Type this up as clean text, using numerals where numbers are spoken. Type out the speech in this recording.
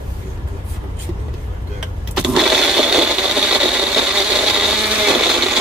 Be a good fruit smoothie right there.